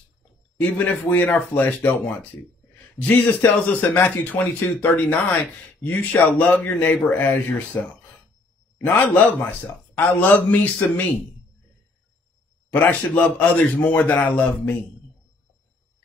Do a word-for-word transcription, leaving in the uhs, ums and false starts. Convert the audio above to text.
even if we in our flesh don't want to. Jesus tells us in Matthew twenty-two thirty-nine, you shall love your neighbor as yourself. Now, I love myself. I love me some me. But I should love others more than I love me.